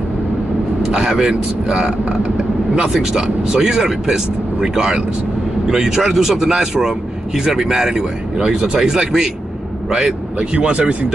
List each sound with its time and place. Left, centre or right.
0.8 s a man's voice: centre
10.5 s speech: right